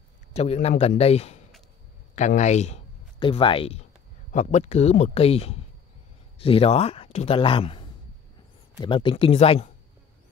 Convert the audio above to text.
Trong những năm gần đây, càng ngày cây vải hoặc bất cứ một cây gì đó chúng ta làm để mang tính kinh doanh.